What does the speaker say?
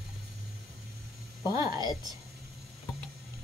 But